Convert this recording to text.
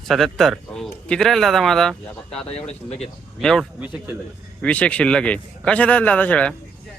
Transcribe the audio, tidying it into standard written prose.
77. हो. किती राहील दादा माझा? या फक्त आता एवढे शिल्लक आहेत. एवढं? 20 एक शिल्लक आहेत. 20 एक शिल्लक आहे. कशा द्याल दादा शेळ्या?